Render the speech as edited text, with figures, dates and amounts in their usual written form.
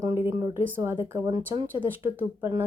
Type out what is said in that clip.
ತೊಗೊಂಡಿದ್ದೀನಿ ನೋಡಿರಿ. ಸೊ ಅದಕ್ಕೆ ಒಂದು ಚಮಚದಷ್ಟು ತುಪ್ಪನ್ನು.